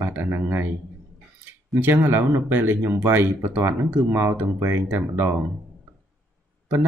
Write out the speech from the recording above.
បាទអាហ្នឹងហើយ។ អញ្ចឹងឥឡូវនៅពេលដែលខ្ញុំវាយបន្ទាត់ហ្នឹងគឺមកទាំងវែងតែម្ដង។